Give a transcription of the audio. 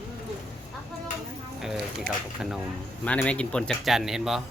เอาขนม เออ กินข้าวกับขนม มาได้ไหม กินป่นจักจั่น เห็นบ่